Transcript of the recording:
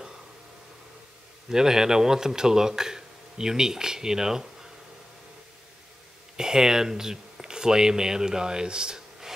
On the other hand, I want them to look unique, you know? Hand flame anodized.